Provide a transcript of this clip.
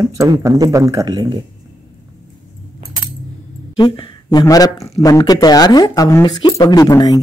हम सभी फंदे बंद कर लेंगे। ये हमारा बन के तैयार है। अब हम इसकी पगड़ी बनाएंगे।